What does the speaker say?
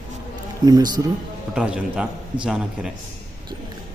ನಿಮ್ಮ ಹೆಸರು? ಪುಟ್ಟರಾಜು ಅಂತ, ಜಾನಕೆರೆ.